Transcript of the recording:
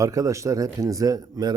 Arkadaşlar hepinize merhaba.